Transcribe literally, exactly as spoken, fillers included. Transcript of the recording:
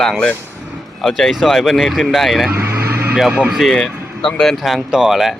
หลังเลย เอาใจซอยเพื่อนให้ขึ้นได้นะ เดี๋ยวผมสิต้องเดินทางต่อแล้ว